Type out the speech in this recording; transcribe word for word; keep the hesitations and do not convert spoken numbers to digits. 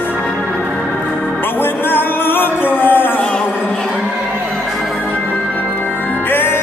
But when I look around,